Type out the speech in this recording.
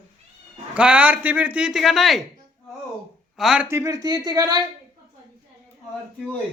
काय आरती बिरती येते का नाही? हो. आरती बिरती येते का नाही? आरती होय.